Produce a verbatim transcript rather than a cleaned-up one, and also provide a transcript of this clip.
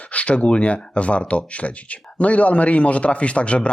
Szczególnie warto śledzić. No i do Almerii może trafić także